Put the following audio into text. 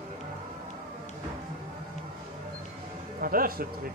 Ah, dat is de Trick.